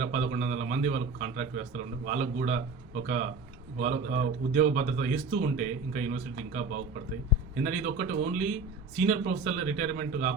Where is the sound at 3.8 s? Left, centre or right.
Right.